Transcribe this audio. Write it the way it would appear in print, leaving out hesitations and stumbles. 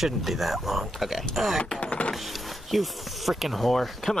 Shouldn't be that long. Okay. You freaking whore. Come on.